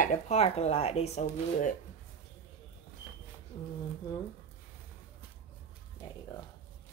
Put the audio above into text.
The parking lot, they so good. There you go.